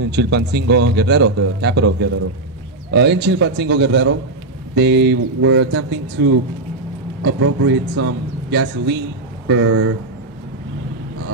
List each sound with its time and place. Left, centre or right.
0.0 s a man's voice: right